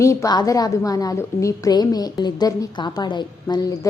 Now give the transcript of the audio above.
నీ ఆదరాభిమానాలు, నీ ప్రేమే మనల్నిద్దరినీ కాపాడాయి. మనల్ని.